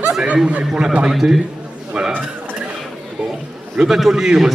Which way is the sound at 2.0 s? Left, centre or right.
Centre.